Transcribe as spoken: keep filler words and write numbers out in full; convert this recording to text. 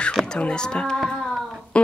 Chouette, hein, n'est-ce pas?